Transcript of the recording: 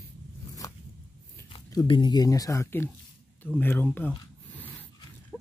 Ito binigay niya sa akin. Ito meron pa. Oh.